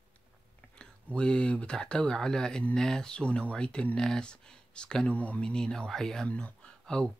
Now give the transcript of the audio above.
وبتحتوي على الناس ونوعية الناس إذا كانوا مؤمنين أو هيأمنوا أو.